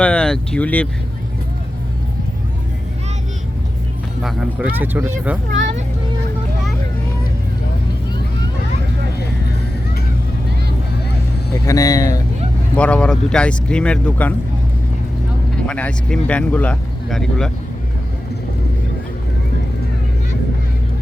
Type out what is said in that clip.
Tulip বাগান করেছে ছোট ছোট। এখানে বড় বড় দুটো আইসক্রিমের দোকান, মানে আইসক্রিম ভ্যানগুলা, গাড়িগুলা।